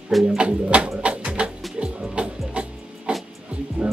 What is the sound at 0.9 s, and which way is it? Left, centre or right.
Music, right.